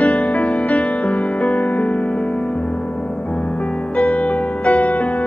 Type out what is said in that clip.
(no speech)